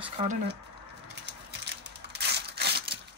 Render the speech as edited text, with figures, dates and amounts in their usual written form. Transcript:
Card, isn't it?